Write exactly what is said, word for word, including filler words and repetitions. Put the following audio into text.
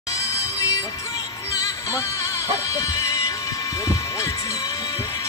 Come on. Good boy.